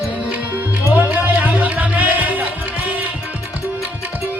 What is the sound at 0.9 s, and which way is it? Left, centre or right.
Music, right.